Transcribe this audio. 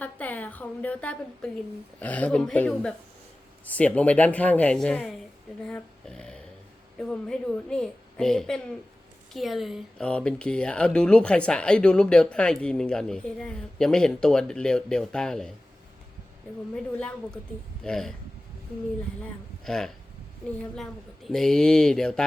ครับแต่ของเดลต้าเป็นปืน เดี๋ยวผม เป็นปืน ให้ดูแบบ เสียบลงไปด้านข้างแทนใช่ไหม ใช่เดี๋ยวนะครับ เดี๋ยวผมให้ดูนี่ อันนี้เป็นเกียร์เลย อ๋อเป็นเกียร์เอาดูรูปไคซาไอ้ยดูรูปเดลต้าอีกทีหนึ่งก่อนนี่ โอเคได้ครับ ยังไม่เห็นตัวเดลต้าเลย เดี๋ยวผมให้ดูร่างปกติ อ่า มันมีหลายร่าง ฮะ นี่ครับร่างปกติ นี่เดลต้า